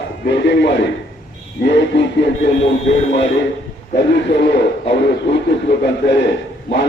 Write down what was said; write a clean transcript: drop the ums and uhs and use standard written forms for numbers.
Grading ಮಾಡಿ, ABC ಅಂತ ಮೂರು ಗ್ರೇಡ್ ಮಾಡಿ ಖರೀದಿಸಲು ಅವರಿಗೆ ಸೂಚಿಸಬೇಕಂತೇಳಿ.